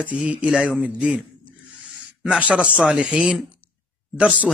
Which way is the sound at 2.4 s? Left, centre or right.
Right.